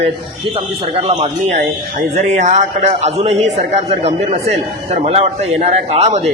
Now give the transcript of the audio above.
हीच आमची सरकारला मागणी आहे. आणि जर ह्याकडं अजूनही सरकार जर गंभीर नसेल तर मला वाटतं येणाऱ्या काळामध्ये.